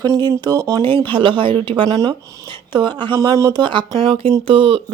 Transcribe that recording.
এখন কিন্তু অনেক ভালো হয় রুটি বানানো। তো আমার মতো আপনারাও কিন্তু।